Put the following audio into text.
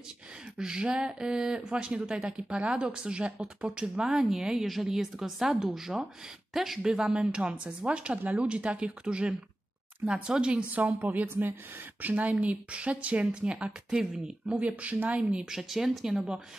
Że właśnie tutaj taki paradoks, że odpoczywanie, jeżeli jest go za dużo, też bywa męczące, zwłaszcza dla ludzi takich, którzy na co dzień są, powiedzmy, przynajmniej przeciętnie aktywni. Mówię przynajmniej przeciętnie, no bo